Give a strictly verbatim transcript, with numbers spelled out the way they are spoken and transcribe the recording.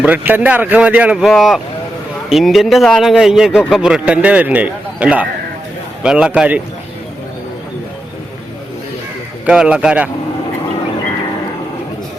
ബ്രിട്ടന്റെ ഇറക്കുമതിയാണ് ഇപ്പോ. ഇന്ത്യന്റെ സാധനം കഴിഞ്ഞേക്കൊക്കെ ബ്രിട്ടന്റെ വരുന്നത്. കണ്ടാ, വെള്ളക്കാര് ഒക്കെ വെള്ളക്കാരാ.